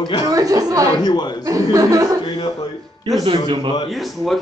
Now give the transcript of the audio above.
You were just like... No, he was. Straight up like... He was doing Zumba. You just look.